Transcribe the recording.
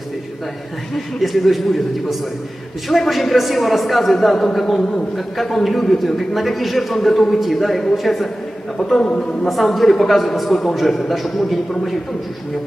Встречи, да. Если дождь будет, то типа sorry. То есть человек очень красиво рассказывает, да, о том, как он, ну, как он любит ее, на какие жертвы он готов идти, да, и получается, а потом на самом деле показывает, насколько он жертвует, да, чтобы ноги не промочить, там, что ж у меня.